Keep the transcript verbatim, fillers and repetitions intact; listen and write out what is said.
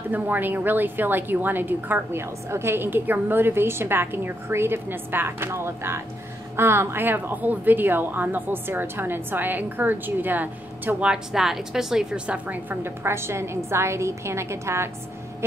In the morning and really feel like you want to do cartwheels, okay, and get your motivation back and your creativeness back and all of that. Um, I have a whole video on the whole serotonin, so I encourage you to, to watch that, especially if you're suffering from depression, anxiety, panic attacks.